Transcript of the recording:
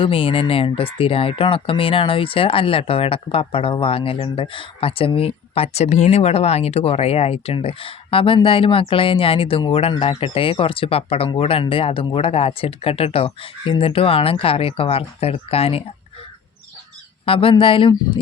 മീൻ തന്നെയാണ് കേട്ടോ. സ്ഥിരമായിട്ട് ഉണക്കമീനാണോ ചോദിച്ചാൽ അല്ല കേട്ടോ, ഇടയ്ക്ക് പപ്പടവും വാങ്ങലുണ്ട്. പച്ചമീൻ ഇവിടെ വാങ്ങിയിട്ട് കുറേ ആയിട്ടുണ്ട്. അപ്പോൾ എന്തായാലും മക്കളെ, ഞാൻ ഇതും കൂടെ ഉണ്ടാക്കട്ടെ. കുറച്ച് പപ്പടം കൂടെ ഉണ്ട്, അതും കൂടെ കാച്ചെടുക്കട്ടെ കേട്ടോ. എന്നിട്ട് വേണം കറിയൊക്കെ വറുത്തെടുക്കാൻ. അപ്പോൾ എന്തായാലും.